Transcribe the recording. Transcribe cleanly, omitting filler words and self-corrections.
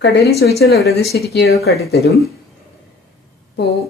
കടയിൽ ചോദിച്ചാൽ അവരത് ശരിക്ക് കാട്ടിത്തരും. അപ്പോൾ